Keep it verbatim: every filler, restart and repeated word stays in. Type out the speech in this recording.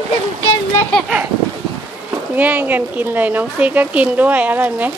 กินเลย แย่งกันกินเลยน้องซีก็กินด้วยอร่อยไหม?